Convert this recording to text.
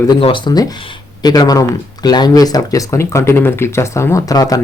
విధంగా వస్తుంది. ఇక్కడ మనం లాంగ్వేజ్ సెలెక్ట్ చేసుకొని కంటిన్యూ మీద క్లిక్ చేస్తాము. తర్వాత.